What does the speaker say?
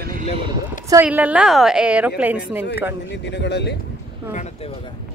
ಇಲ್ಲೇ ಬರೋದು. ಸೊ ಇಲ್ಲೆಲ್ಲ ಏರೋಪ್ಲೇನ್ಸ್ ನಿಂತ್ಕೊಂಡು ಮುಂದಿನ ದಿನಗಳಲ್ಲಿ ಕಾಣುತ್ತೆ ಇವಾಗ.